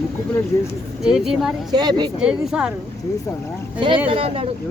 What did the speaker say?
ఏది మరి? ఏది సారు? చేస్తాడా? చేస్తానన్నాడు.